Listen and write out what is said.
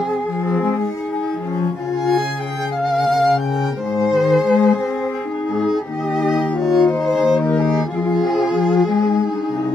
(no speech)